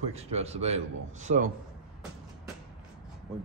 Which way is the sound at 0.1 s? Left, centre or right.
Centre.